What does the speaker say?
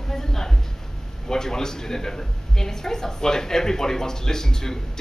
Present moment. What do you want to listen to then, Beverly? Demis Roussos. Well, if everybody wants to listen to